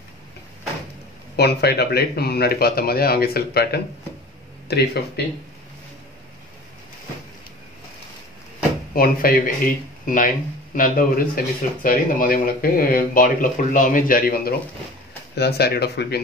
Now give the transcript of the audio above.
1588 நம்ம முன்னாடி பார்த்த மாதிரி ஆங்கி சில்க் பேட்டர்ன் 350. 1589 நல்ல ஒரு semi silk sorry. இந்த மாதிரி உங்களுக்கு பாடிக்குள்ள ஃபுல்லாகவே ஜரி வந்துடும். இதுதான் சாரியோட ஃபுல் வியூ.